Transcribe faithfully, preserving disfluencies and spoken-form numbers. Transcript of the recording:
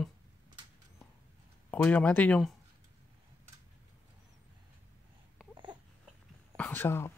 คุยกับไม้ตียุง ชอบ